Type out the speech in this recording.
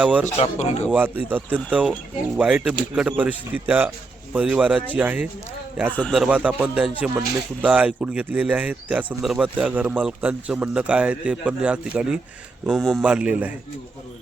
अत्यंत वाईट बिकट परिस्थिती त्या परिवाराची आहे. या संदर्भात आपण त्यांचे म्हणणेसुद्धा ऐकून घेतलेले आहे. त्या संदर्भात त्या घरमालकांचं म्हणणं काय आहे ते पण या ठिकाणी मांडलेलं आहे.